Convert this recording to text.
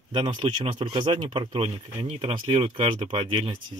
В данном случае у нас только задний парктроник, и они транслируют каждый по отдельности.